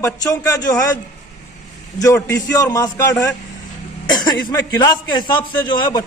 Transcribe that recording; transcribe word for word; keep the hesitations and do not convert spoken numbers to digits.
बच्चों का जो है जो टी सी और मार्क्स कार्ड है, इसमें क्लास के हिसाब से जो है।